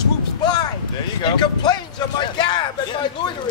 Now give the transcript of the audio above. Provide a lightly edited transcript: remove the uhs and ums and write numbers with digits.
Swoops by. There you go. And complains of my gab and my loitering.